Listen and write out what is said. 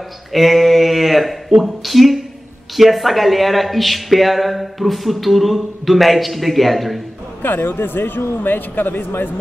O que que essa galera espera pro futuro do Magic the Gathering? Cara, eu desejo um Magic cada vez mais